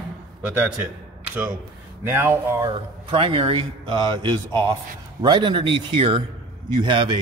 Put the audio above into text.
But that's it. So now our primary is off. Right underneath here, you have a